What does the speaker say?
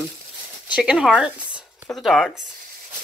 Chicken hearts for the dogs.